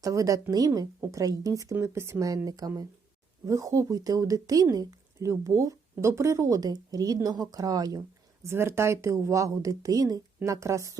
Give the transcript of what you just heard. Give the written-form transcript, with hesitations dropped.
Та видатними українськими письменниками. Виховуйте у дитини любов до природи рідного краю. Звертайте увагу дитини на красу.